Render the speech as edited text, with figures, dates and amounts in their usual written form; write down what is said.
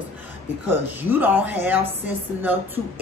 Because you don't have sense enough to